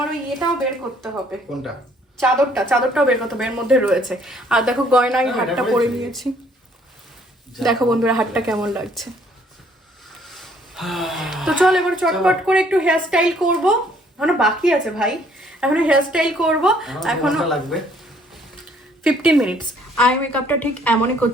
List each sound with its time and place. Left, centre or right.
0.0 s speech: centre
2.1 s speech: centre
7.5 s speech: centre
10.2 s a woman's voice: centre
19.0 s speech: centre